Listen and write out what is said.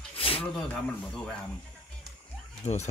มันรู้โทรศัพท์มันบ่โทรไปหามึง โทร